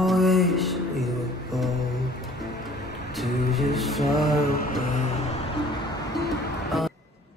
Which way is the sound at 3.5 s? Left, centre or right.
Centre.